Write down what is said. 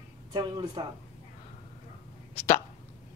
Tell me when to stop. Stop.